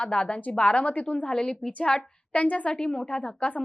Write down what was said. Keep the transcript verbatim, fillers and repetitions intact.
दादांची बारामतीतून झालेली पिछेहाट त्यांच्यासाठी मोठा धक्का.